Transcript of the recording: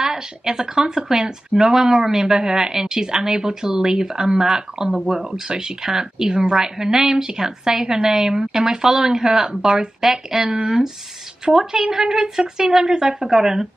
But as a consequence, no one will remember her and she's unable to leave a mark on the world. So she can't even write her name, she can't say her name. And we're following her both back in 1400s, 1600s, I've forgotten.